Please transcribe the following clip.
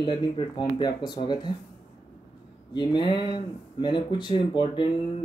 Learning platform पे आपका स्वागत है। ये मैंने कुछ इम्पोर्टेंट।